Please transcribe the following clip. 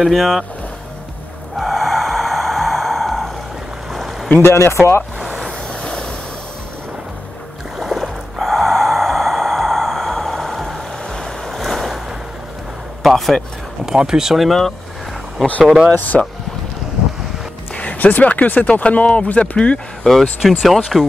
Bien. Une dernière fois. Parfait. On prend appui sur les mains, on se redresse. J'espère que cet entraînement vous a plu. C'est une séance que vous